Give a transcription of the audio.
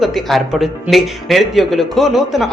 ఏర్పడుతుంది. నిరుద్యోగులకు నూతన